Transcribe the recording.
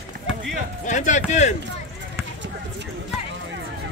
Let him back in.